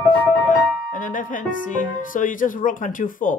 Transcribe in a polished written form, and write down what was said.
Yeah. And then left hand C. So you just rock until 4.